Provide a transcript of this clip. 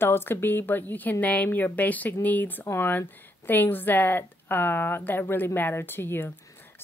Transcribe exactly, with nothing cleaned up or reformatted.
Those could be, but you can name your basic needs on things that uh, that really matter to you.